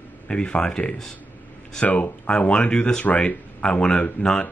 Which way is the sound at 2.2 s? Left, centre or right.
Left.